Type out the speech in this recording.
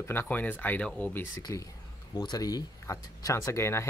Flipping a coin is either or basically. Both of the chance of getting a